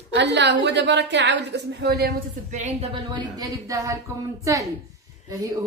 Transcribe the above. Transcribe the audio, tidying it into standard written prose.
لا هو دابا راه كيعاود لك، اسمحوا لي المتتبعين، دابا الوالد ديالي بداها لكم من التالي.